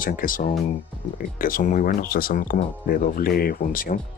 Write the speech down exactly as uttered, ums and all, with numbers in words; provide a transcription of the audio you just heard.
Que son, que son muy buenos, o sea, son como de doble función.